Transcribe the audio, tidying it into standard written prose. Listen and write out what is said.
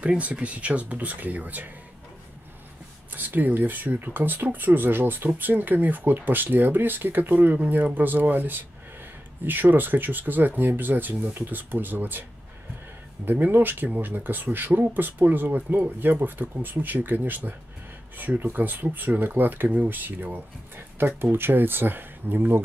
В принципе, сейчас буду склеивать. Склеил я всю эту конструкцию, зажал струбцинками, в ход пошли обрезки, которые у меня образовались. Еще раз хочу сказать, не обязательно тут использовать доминошки, можно косой шуруп использовать, но я бы в таком случае, конечно, всю эту конструкцию накладками усиливал. Так получается немного.